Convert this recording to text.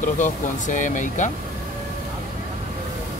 Otros dos con CMYK.